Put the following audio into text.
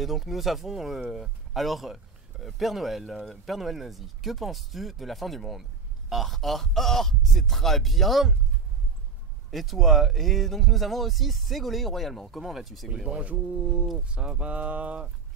Et donc nous avons Père Noël nazi, que penses-tu de la fin du monde? Ah, ah, ah, c'est très bien. Et toi? Et donc nous avons aussi Ségolé Royalement. Comment vas-tu, Ségolé Royalement? Bonjour, ça va?